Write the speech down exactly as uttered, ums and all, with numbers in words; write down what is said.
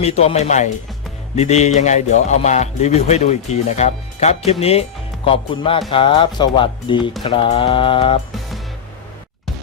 มีตัวใหม่ๆ ดีๆ ยังไงเดี๋ยวเอามารีวิวให้ดูอีกทีนะครับ ครับคลิปนี้ขอบคุณมากครับ สวัสดีครับ